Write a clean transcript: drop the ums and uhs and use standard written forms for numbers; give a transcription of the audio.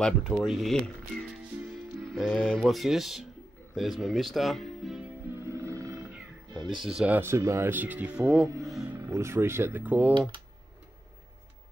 Laboratory here. And what's this? There's my mister. And this is Super Mario 64. We'll just reset the core.